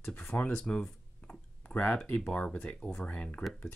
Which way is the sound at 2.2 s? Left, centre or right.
Centre.